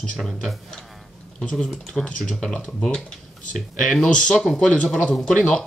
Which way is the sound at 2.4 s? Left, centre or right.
Centre.